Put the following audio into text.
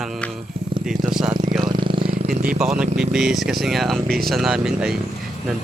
Dito sa Tigaon. Hindi pa ako nagbibihis kasi nga ang bisa namin ay.